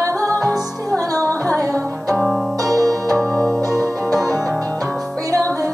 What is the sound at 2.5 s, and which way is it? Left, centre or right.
Music, right.